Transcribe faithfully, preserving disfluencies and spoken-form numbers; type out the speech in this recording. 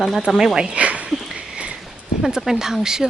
เราน่าจะไม่ไหว มันจะเป็นทางเชื่อม